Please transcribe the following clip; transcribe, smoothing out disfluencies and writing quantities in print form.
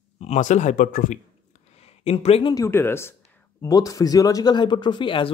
Muscle hypertrophy. In pregnant uterus, both physiological hypertrophy as